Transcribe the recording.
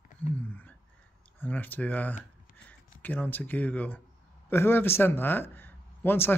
I'm gonna have to get onto Google. But whoever sent that, once I